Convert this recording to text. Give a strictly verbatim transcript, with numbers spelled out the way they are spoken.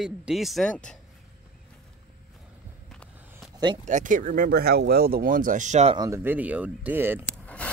Decent. I think, I can't remember how well the ones I shot on the video did.